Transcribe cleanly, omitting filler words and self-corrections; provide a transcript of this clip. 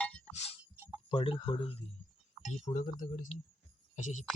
पडेल पडेल ती. ही पुढं करता गडीशी अशी अशी.